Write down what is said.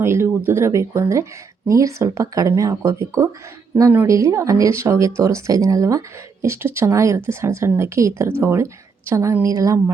ಇಲ್ಲಿ ಉದ್ದುದ್ರ ಬೇಕು ಅಂದರೆ ನೀರು ಸ್ವಲ್ಪ ಕಡಿಮೆ ಹಾಕೋಬೇಕು. ನಾನು ನೋಡಿ ಇಲ್ಲಿ ಅನಿಲ್ ಶಾವ್ಗೆ ತೋರಿಸ್ತಾ ಇದ್ದೀನಲ್ವ, ಎಷ್ಟು ಚೆನ್ನಾಗಿರುತ್ತೆ. ಸಣ್ಣ ಸಣ್ಣಕ್ಕೆ ಈ ಥರ ತೊಗೊಳ್ಳಿ, ಚೆನ್ನಾಗಿ ನೀರೆಲ್ಲ.